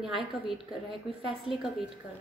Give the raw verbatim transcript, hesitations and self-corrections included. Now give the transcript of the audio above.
न्याय का वेट कर रहा है, कोई फैसले का वेट कर रहा है।